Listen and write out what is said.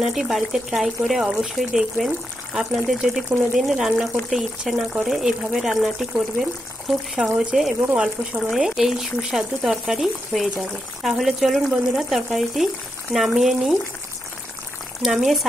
রান্নাটি বাড়িতে ট্রাই করে অবশ্যই দেখবেন। আপনাদের যদি কোনোদিন রান্না করতে ইচ্ছে না করে, এভাবে রান্নাটি করবেন, খুব সহজে এবং অল্প সময়ে এই সুস্বাদু তরকারি হয়ে যাবে। তাহলে চলুন বন্ধুরা, তরকারিটি নামিয়ে নিই। নামিয়ে।